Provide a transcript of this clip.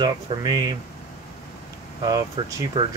Up for me for cheaper.